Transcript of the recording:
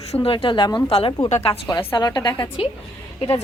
সুন্দর একটা lemon colour, পুরোটা কাজ করা। সালোয়ারটা দেখাচ্ছি, এটা।